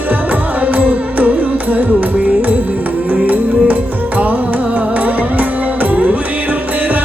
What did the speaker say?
നിറമാർന്നൊത്തൊരു ധനുമേലേ ആ.